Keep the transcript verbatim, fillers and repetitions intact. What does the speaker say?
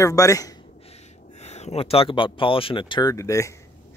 Everybody, I want to talk about polishing a turd today.